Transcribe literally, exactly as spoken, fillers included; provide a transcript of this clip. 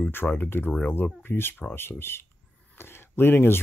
Who tried to derail the peace process. Leading